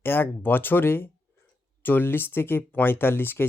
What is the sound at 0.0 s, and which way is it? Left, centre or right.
Speech, left.